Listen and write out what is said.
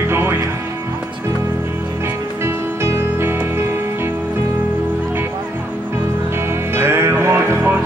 Goja.